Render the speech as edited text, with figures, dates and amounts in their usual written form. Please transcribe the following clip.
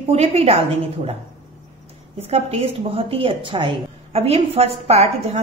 पूरे पे ही डाल देंगे थोड़ा, इसका टेस्ट बहुत ही अच्छा आएगा। अभी हम फर्स्ट पार्ट जहां